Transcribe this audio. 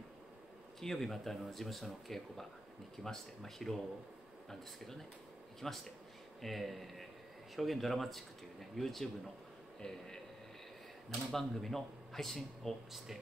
金曜日また事務所の稽古場に来まして、まあ、疲労なんですけどね、行きまして、表現ドラマチックというね、YouTube の、生番組の配信をして。